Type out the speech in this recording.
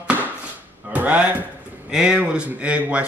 All right, and we'll do some egg whites.